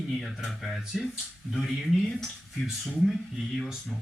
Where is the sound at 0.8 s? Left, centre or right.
Centre.